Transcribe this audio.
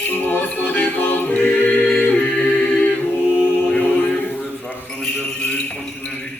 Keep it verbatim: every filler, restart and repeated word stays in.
Господи, помилуй. Милості Божої, Царство Небесне, відпущення гріхів.